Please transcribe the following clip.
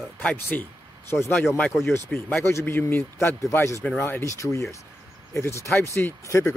Type C. So it's not your micro USB. Micro USB, you mean that device has been around at least 2 years. If it's a Type C, typically.